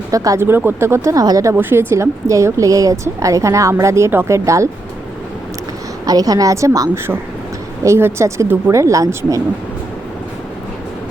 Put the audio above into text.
কাজগুলো করতে করতে না ভাজাটা বসিয়েছিলাম, যাই হোক লেগে গেছে। আর এখানে আমরা দিয়ে টকের ডাল, আর এখানে আছে মাংস। এই হচ্ছে আজকে দুপুরের লাঞ্চ মেনু।